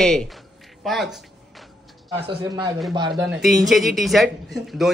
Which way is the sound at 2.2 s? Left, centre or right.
Centre.